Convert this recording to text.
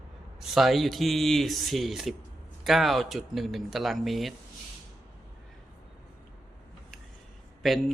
ไซส์อยู่ที่ 49.11 ตารางเมตร เป็น